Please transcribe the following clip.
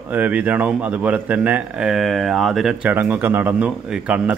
വിതരണവും അതുപോലെ തന്നെ ആദര ചടങ്ങൊക്കെ നടന്നു. കണ്ണ.